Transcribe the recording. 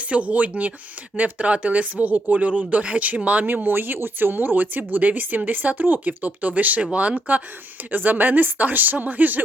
Сьогодні не втратили свого кольору. До речі, мамі моїй у цьому році буде 80 років, тобто вишиванка за мене старша майже.